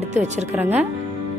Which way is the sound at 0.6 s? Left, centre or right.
Centre.